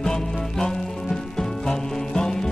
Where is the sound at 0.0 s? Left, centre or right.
Centre.